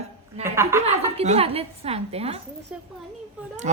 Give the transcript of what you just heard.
नाही, किती वाजले, किती वाजले सांगते हा.